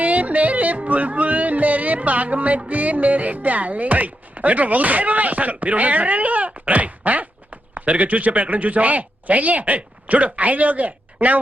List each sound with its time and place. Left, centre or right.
0.0 s yodeling: right
2.6 s chopping: right